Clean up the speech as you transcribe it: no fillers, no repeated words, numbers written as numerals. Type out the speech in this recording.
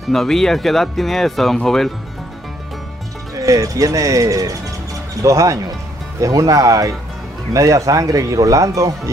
Novilla, ¿qué edad tiene esta, don Jovel? Tiene 2 años. Es una media sangre girolando.